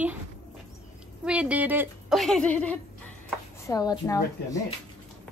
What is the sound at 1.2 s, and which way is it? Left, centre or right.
A woman's voice, centre.